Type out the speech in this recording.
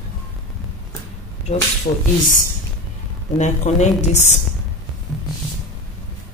just for ease. Then I connect this.